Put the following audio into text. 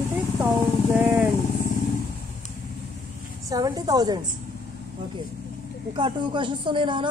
Thousands, 70 thousands. Okay, ఇంకా 2 questions ఉన్నాయి నాన్న.